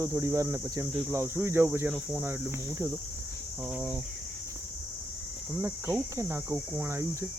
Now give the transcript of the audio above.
થોડી વાર ને પછી એમ થયું કે લાવ સૂઈ જાઉં. પછી એનો ફોન આવ્યો એટલે હું ઉઠ્યો હતો. તમને કહું કે ના કહું કોણ આવ્યું છે?